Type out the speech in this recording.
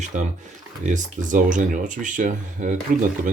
tam jest w założeniu. Oczywiście trudno to będzie.